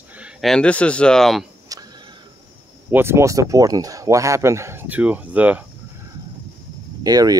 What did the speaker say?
And this is what's most important. What happened to the area.